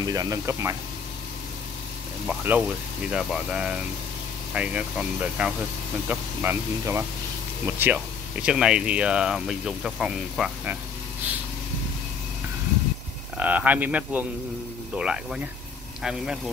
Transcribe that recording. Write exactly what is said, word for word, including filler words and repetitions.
Bây giờ nâng cấp máy, bỏ lâu rồi, bây giờ bỏ ra thay các con đời cao hơn, nâng cấp bán cho bác một triệu. Cái chiếc này thì mình dùng cho phòng khoảng hai mươi mét vuông đổ lại các bác nhé, hai mươi mét vuông.